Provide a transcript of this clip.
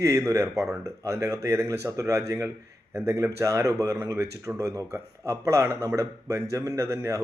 ചെയ്യുന്ന ഒരു ഏർപ്പാടുണ്ട്. അതിന്റെ അകത്ത് ഏതെങ്കിലും ശത്രു രാജ്യങ്ങൾ എന്തെങ്കിലും ചാര ഉപകരണങ്ങൾ വെച്ചിട്ടുണ്ടോ എന്ന് നോക്കാൻ. അപ്പോഴാണ് നമ്മുടെ ബെഞ്ചമിൻ നെതന്യാഹു.